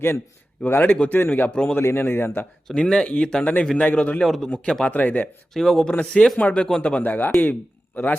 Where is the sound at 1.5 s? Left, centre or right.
Centre.